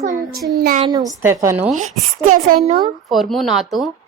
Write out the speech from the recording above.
కొంచున్నాను. Stephen, Stephen, ఫొర్మునాతు.